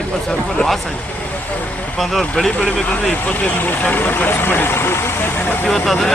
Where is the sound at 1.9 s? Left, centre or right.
Centre.